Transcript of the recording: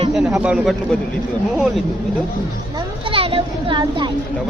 છે ને હાબાનું કેટલું બધું લીધું? હું શું લીધું બધું?